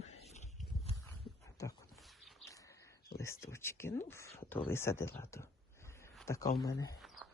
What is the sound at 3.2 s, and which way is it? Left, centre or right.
Speech, centre.